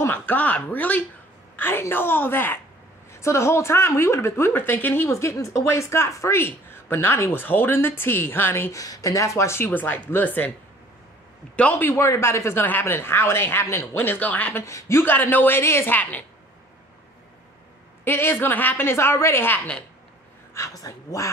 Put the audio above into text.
My God, really? I didn't know all that. So the whole time we were thinking he was getting away scot-free. But Nany was holding the tea, honey. And that's why she was like, listen, don't be worried about if it's going to happen and how it ain't happening and when it's going to happen. You got to know it is happening. It is going to happen. It's already happening. I was like, wow.